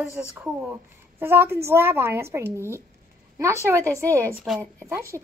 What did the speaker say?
This is cool. It says Hawkins Lab on it. That's pretty neat. I'm not sure what this is, but it's actually